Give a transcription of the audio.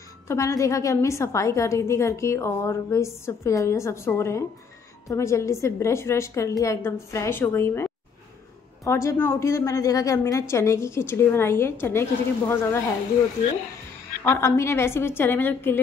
तो मैंने देखा कि अम्मी सफाई कर रही थी घर की और वही सब फिर सब सो रहे हैं। तो मैं जल्दी से ब्रश व्रश कर लिया, एकदम फ्रेश हो गई मैं। और जब मैं उठी तो मैंने देखा कि अम्मी ने चने की खिचड़ी बनाई है। चने की खिचड़ी बहुत ज़्यादा हेल्दी होती है और अम्मी ने वैसे भी चने में जब किले।